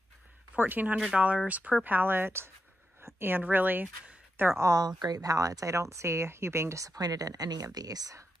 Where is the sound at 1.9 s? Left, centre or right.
Right.